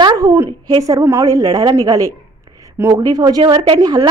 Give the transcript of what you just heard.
होऊन हे सर्व मावळे लढायला निघाले. मोगली फौजेवर त्यांनी हल्ला.